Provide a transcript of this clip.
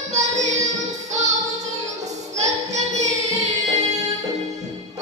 Pari ruxsor uchun xislat kabi.